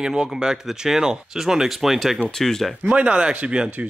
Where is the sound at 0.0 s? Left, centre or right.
Centre.